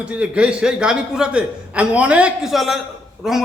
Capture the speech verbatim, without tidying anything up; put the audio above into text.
সেই গাভী পোষাতে আমি অনেক কিছু আল্লাহ রহমত।